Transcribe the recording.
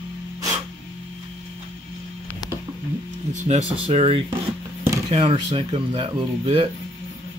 It's necessary to countersink them that little bit.